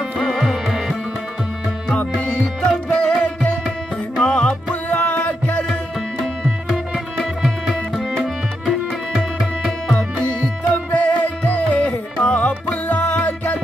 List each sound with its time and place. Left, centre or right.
0.2 s music: centre
2.1 s music: centre
4.8 s music: left
8.2 s tabla: centre
9.7 s tabla: centre
10.7 s music: left
12.2 s music: left